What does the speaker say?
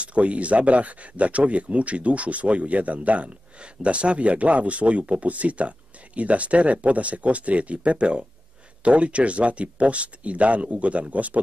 Koji izabrah da čovjek muči dušu svoju jedan dan, da savija glavu svoju poput sita i da stere poda se kostrijeti pepeo, to li ćeš zvati post i dan ugodan Gospodu?